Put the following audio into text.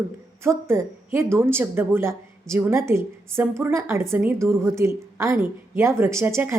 फक्त हे दोन शब्द बोला, जीवनातील संपूर्ण अडचणी दूर होतील आणि या वृक्षाच्या खाली.